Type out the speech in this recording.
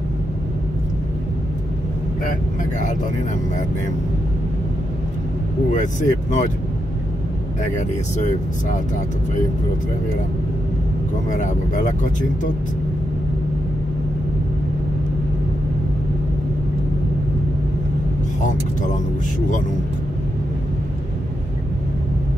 De megáldani nem merném. Hú, egy szép nagy egerészölyv szállt át a fejünk fölött, remélem kamerába belekacsintott. Hangtalanul suhanunk.